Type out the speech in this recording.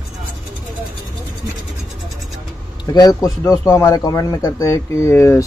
तो क्या कुछ दोस्तों हमारे कमेंट में करते हैं कि।